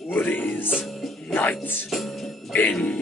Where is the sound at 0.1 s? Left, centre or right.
Left.